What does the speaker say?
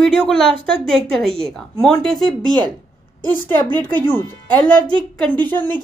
Video को last तक देखते रहिएगा। मोंटेसिप BL इस टैबलेट का use allergic condition में।